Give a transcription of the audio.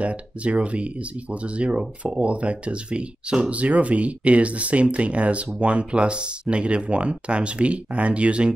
That 0v is equal to 0 for all vectors v. So 0v is the same thing as 1 plus negative 1 times v, and using